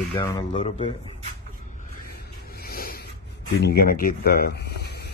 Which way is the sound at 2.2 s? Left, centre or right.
Left.